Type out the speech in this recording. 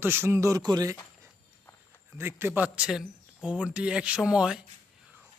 কত সুন্দর করে দেখতে পাচ্ছেন ভবনটি এক সময়।